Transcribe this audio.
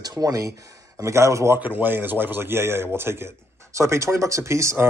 20, and the guy was walking away, and his wife was like, yeah, we'll take it. So I paid 20 bucks a piece.